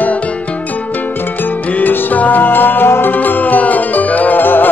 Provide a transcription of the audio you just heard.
Disangka.